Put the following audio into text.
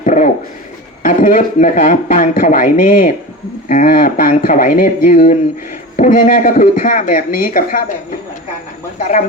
ปรก อาทิตย์นะคะ ปางถวายเนตร ปางถวายเนตรยืน พูดง่ายๆก็คือท่าแบบนี้กับท่าแบบนี้เหมือนกันเหมือนกับรำ